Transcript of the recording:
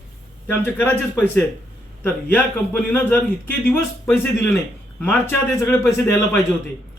ते आमचे कराचेच पैसे आहेत. तर या कंपनीनं जर इतके दिवस पैसे दिले नाही, मार्चच्या आत हे सगळे पैसे द्यायला पाहिजे होते.